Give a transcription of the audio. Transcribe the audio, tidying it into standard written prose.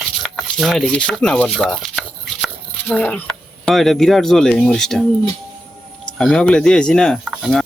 সীমা, এটা কি শুকনা বাটবা? হ্যাঁ। হ্যাঁ, এটা বিরাট জলে এই মরিচটা। আমি ওগুলো দিয়েছি না আমি।